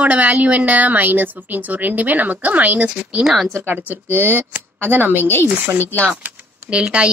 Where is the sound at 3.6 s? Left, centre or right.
Right.